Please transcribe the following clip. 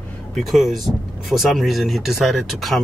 Because for some reason he decided to come.